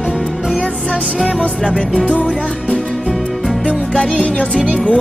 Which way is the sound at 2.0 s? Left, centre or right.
Left.